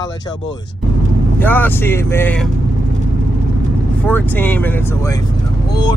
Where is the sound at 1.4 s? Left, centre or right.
Centre.